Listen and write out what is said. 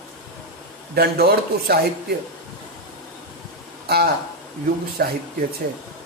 ઢંઢોળતું સાહિત્ય આ યુગ સાહિત્ય છે.